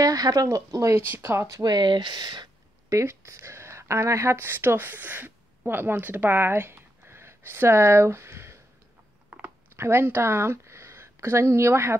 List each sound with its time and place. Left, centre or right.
0.0 s speech: right
1.6 s speech: right
2.9 s speech: right
9.8 s speech: right